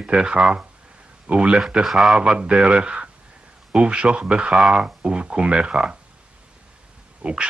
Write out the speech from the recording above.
ביתך, ובלכתך בדרך, ובשוכבך ובקומך.